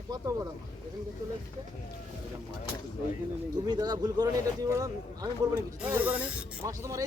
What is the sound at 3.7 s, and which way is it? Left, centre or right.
Speech, centre.